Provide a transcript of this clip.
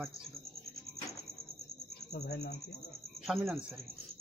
ছিল। আপনার ভাইয়ের নাম কি? শামীম আনসারি।